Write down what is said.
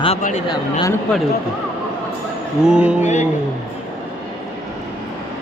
હા પાડી છે, ના નથી પાડી. ઓ.